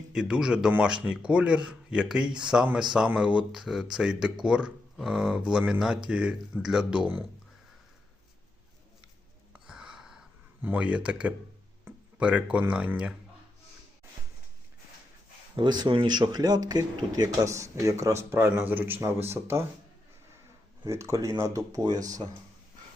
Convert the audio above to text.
І дуже домашній колір, який саме-саме от цей декор в ламінаті для дому. Моє таке переконання. Висувні шухлядки, тут якраз правильна зручна висота від коліна до пояса.